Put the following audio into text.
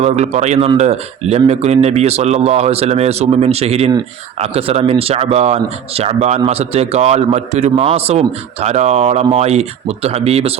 അവർ പറയുന്നുണ്ട്, ലം യകുനി നബി സല്ലല്ലാഹു അലൈഹി വസല്ലം യസൂമു മിൻ ഷഹ്രിൻ അക്സറ മിൻ ശഅബാൻ, ശഅബാൻ മാസത്തേക്കാൾ മറ്റൊരു മാസവും ധാരാളമായി മുത്തു ഹബീബ്.